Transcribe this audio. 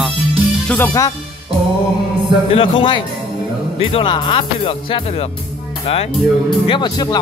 trung tâm khác. Nên là không hay. Lý do là áp chưa được, xét chưa được. Đấy. Ghép vào chiếc lọc.